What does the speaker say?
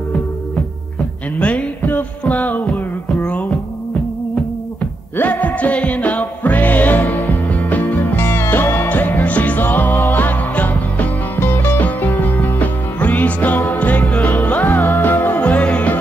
and make a flower grow. Let me tell you now, friend, don't take her, she's all I got. Please don't take her love away.